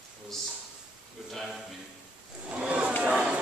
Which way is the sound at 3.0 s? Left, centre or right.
Right.